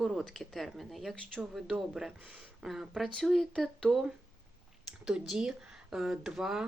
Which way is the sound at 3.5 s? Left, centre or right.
Centre.